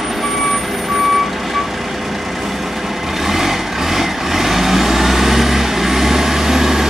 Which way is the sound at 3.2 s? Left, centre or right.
Centre.